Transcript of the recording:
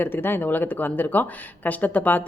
தான் இந்த உலகத்துக்கு வந்திருக்கோம். கஷ்டத்தை பார்த்து.